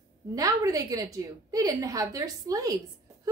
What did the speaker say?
Now what are they going to do? They didn't have their slaves.